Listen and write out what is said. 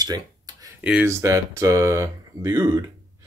Is that the oud